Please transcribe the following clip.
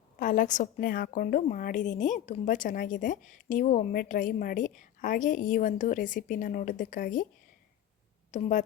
ಪಾಲಕ್ ಸೊಪ್ಪನ್ನೇ ಹಾಕ್ಕೊಂಡು ಮಾಡಿದ್ದೀನಿ. ತುಂಬ ಚೆನ್ನಾಗಿದೆ. ನೀವು ಒಮ್ಮೆ ಟ್ರೈ ಮಾಡಿ. ಹಾಗೆ ಈ ಒಂದು ರೆಸಿಪಿನ ನೋಡೋದಕ್ಕಾಗಿ ತುಂಬ.